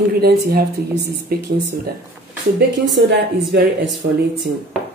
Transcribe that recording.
Ingredient you have to use is baking soda. So baking soda is very exfoliating.